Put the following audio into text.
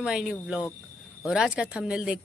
My new blog. और आज का थंबनेल देख।